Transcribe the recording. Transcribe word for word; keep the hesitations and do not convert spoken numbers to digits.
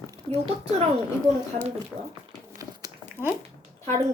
요거트랑 이거랑 다른 거 뭐야? 응? 다른.